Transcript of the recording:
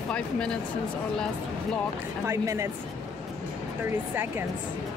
5 minutes since our last vlog. 5 minutes, 30 seconds.